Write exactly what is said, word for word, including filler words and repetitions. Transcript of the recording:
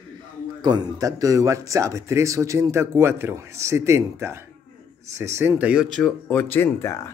Contacto de WhatsApp tres ochenta y cuatro setenta sesenta y ocho ochenta.